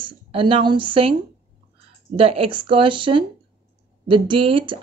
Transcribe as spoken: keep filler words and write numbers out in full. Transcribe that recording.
Announcing the excursion, the date.